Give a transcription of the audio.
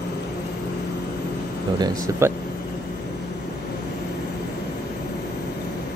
6点10分。